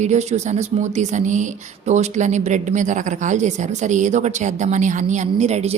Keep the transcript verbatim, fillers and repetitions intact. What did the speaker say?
Videos చూసాను, smoothies అని, టోస్ట్లని, bread మీద రకరకాలు చేశారు. సరే ఏదో ఒకటి చేద్దామని హనీ అన్నీ రెడీ.